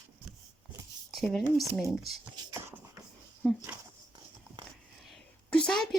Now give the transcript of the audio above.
Çevirir misin benim için? Hı. Güzel bir